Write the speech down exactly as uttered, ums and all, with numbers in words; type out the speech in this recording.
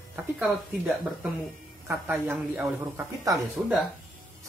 Tapi kalau tidak bertemu kata yang diawali huruf kapital, ya sudah.